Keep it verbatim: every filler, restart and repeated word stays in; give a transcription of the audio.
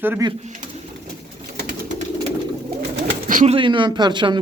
Bir. Şurada yine ön perçemli.